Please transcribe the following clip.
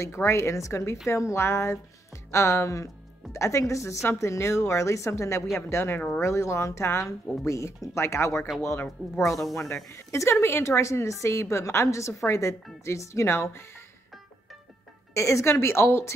Great, and it's going to be filmed live. I think this is something new, or at least something that we haven't done in a really long time. Well, I work at World of Wonder. It's going to be interesting to see, but I'm just afraid that it's, you know, it's going to be old.